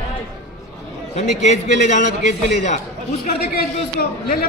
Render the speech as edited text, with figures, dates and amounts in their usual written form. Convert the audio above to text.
Sunny cage पे ले जाना तो केज पे ले जा। पुश कर दे केज पे उसको, ले ले।